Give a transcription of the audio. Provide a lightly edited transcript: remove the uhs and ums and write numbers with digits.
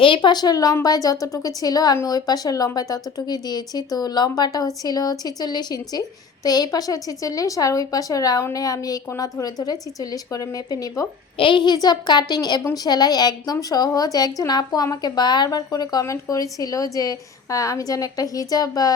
এই পাশের লম্বায় যতটুকু ছিল আমি ওই পাশের লম্বায় ততটুকুই দিয়েছি। তো লম্বাটা হচ্ছিল 46 ইঞ্চি, তো এই পাশেও 46 আর ওই পাশের রাউন্ডে আমি এই কোনা ধরে ধরে 46 করে মেপে নিব। এই হিজাব কাটিং এবং সেলাই একদম সহজ। একজন আপু আমাকে বারবার করে কমেন্ট করেছিল যে আমি যেন একটা হিজাব